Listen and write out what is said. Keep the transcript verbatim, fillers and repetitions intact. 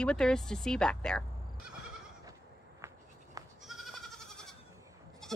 What there is to see back there.